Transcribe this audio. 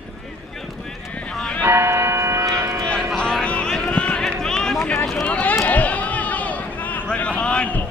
Come on, Matt. Right behind.